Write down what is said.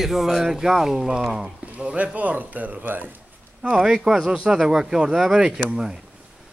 Gallo. Lo reporter fai. No, e qua sono stato qualche volta, da parecchio ormai.